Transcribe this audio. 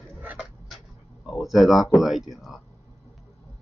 我再拉过来一点啊。